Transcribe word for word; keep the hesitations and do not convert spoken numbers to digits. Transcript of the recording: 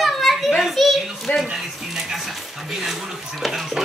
Ven, ven. En la casa, también algunos que se mandaron.